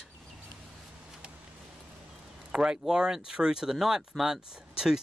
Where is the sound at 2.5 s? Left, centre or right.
Centre.